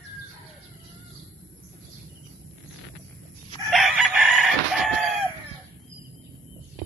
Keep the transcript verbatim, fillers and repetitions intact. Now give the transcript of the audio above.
(no speech)